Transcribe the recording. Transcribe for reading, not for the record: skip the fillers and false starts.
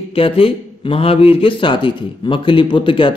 क्या थे? महावीर के साथी थे। मक्खली पुत्र क्या?